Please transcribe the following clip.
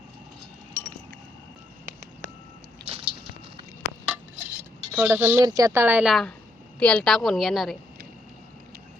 थोडंसं मिरच्या तळायला तेल टाकून घेणार आहे.